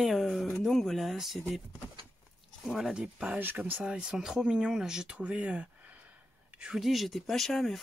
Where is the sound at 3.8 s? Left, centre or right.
Centre.